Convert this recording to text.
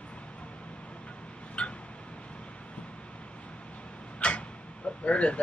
Oh, there it is.